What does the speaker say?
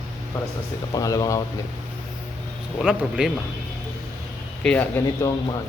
Para sa pangalawang outlet. So, walang problema. Kaya ganito ang mga